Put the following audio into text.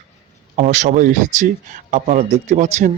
আমরা সবাই এসেছি, আপনারা দেখতে পাচ্ছেন।